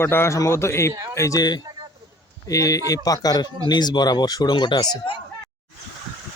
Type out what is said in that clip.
সম্ভবত এই এই যে এই পাকার নিচ বরাবর সুড়ঙ্গটা আছে।